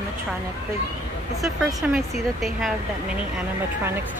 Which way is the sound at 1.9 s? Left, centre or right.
Centre.